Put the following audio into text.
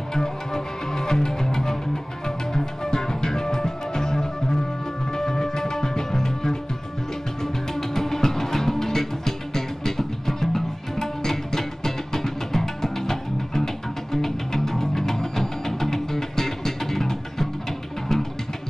(no speech)